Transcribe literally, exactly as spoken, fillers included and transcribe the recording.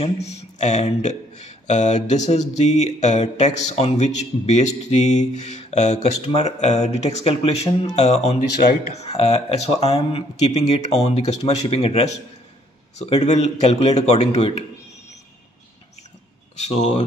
And uh, this is the uh, tax on which based the uh, customer uh, the tax calculation uh, on the site. Uh, so I am keeping it on the customer shipping address, so it will calculate according to it. So.